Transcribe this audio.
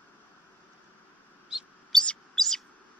(no speech)